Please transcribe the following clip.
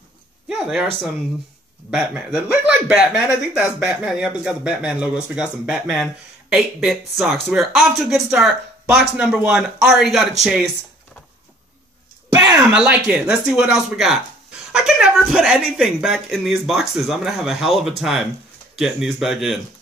Yeah, they are some Batman. They look like Batman. I think that's Batman. Yep, it's got the Batman logo. So we got some Batman 8-bit socks. So we're off to a good start. Box number one, already got a chase. Bam! I like it. Let's see what else we got. I can never put anything back in these boxes. I'm gonna have a hell of a time getting these back in.